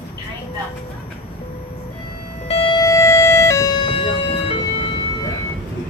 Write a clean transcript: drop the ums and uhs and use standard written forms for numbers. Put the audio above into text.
Train bound.